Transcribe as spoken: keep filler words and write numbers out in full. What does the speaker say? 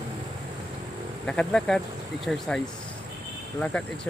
Lakad-lakad, exercise. Lakad, exercise.